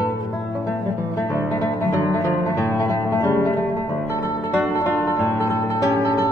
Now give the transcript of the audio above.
(no speech)